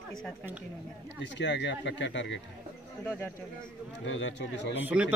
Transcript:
के साथ कंटिन्यू मेरा। इसके आगे आपका क्या टारगेट है? 2024। 2024 ओलंपिक।